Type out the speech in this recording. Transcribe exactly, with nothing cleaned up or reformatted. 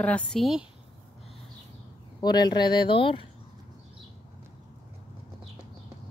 Así por alrededor.